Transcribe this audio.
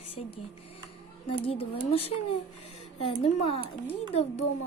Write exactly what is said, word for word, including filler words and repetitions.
Сьогодні на дідовій машині. Е, Нема діда вдома.